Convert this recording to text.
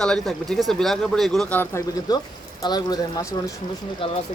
কালারই থাকবে, ঠিক আছে? ব্ল্যাকের পরে এগুলো কালার থাকবে কিন্তু। কালারগুলো দেখেন, মাসের অনেক সুন্দর সুন্দর কালার আছে।